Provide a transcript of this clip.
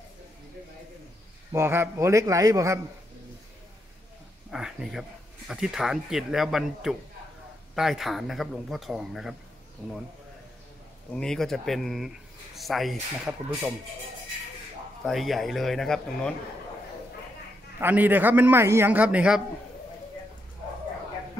บอกครับโอเล็กไหลบอกครับ อ่ะนี่ครับ อธิษฐานจิตแล้วบรรจุ ใต้ฐานนะครับ หลวงพ่อทองนะครับ ตรงโน้น ตรงนี้ก็จะเป็นไซนะครับคุณผู้ชม ไซใหญ่เลยนะครับ ตรงโน้น อันนี้เลยครับมันไหม้อีหยังครับนี่ครับ